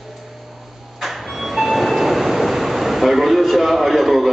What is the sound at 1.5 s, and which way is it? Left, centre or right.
Train, centre.